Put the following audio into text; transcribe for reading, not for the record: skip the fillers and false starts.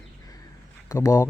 ก็บอก